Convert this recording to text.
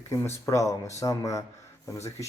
Такими справами, саме там захищати.